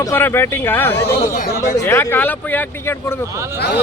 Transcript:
ಪರ ಬ್ಯಾಟಿಂಗ್ ಯಾಕೆ ಹಾಲಪ್ಪ ಯಾಕೆ ಟಿಕೆಟ್ ಕೊಡ್ಬೇಕು?